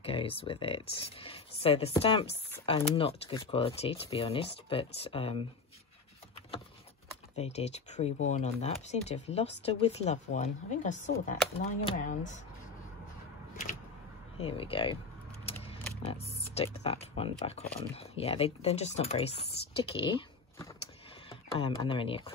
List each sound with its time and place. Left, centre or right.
0.0 s speech: centre
7.3 s speech: left
14.4 s speech: centre
16.0 s speech: left